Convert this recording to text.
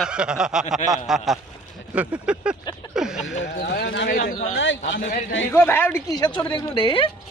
গো ভাই, ওটি কিসের ছবি দেখলো রে?